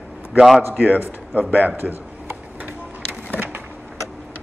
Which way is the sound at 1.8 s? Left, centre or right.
Right.